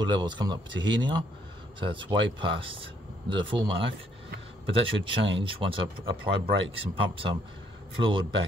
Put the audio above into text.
Level's coming up to here now, so it's way past the full mark, but that should change once I apply brakes and pump some fluid back.